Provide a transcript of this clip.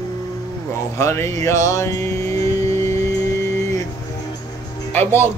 Oh, honey, I want.